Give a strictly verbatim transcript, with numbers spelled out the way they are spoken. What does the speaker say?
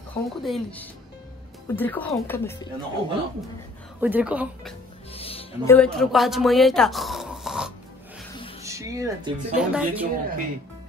Ronco deles. O Drico ronca, meu filho. Eu não ronco, não. O Drico ronca. Eu, eu entro no quarto de manhã e tá. Mentira, teve só um dia que eu ronquei.